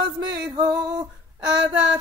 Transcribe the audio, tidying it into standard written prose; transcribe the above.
Made whole at that.